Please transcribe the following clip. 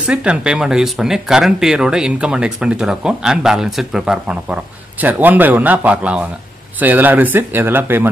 Receipt and பேமெண்ட்டை use பண்ணி current இயரோட income and expenditure account and balance sheet prepare பண்ண போறோம். சரி, ஒன் பை ஒன்னா பார்க்கலாம் வாங்க. ஸோ எதெல்லாம் ரிசிப்ட், எதெல்லாம் பேமெண்ட்.